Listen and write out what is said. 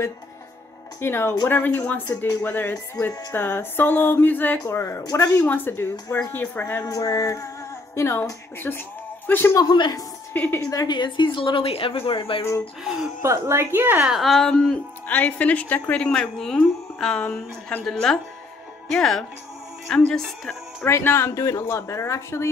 With, you know, whatever he wants to do, whether it's with solo music or whatever he wants to do, we're here for him. We're, you know, let's just wish him all the best. There he is. He's literally everywhere in my room. But like, yeah, I finished decorating my room. Alhamdulillah. Yeah, I'm just, right now I'm doing a lot better actually.